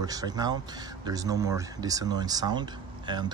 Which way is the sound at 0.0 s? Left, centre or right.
Centre.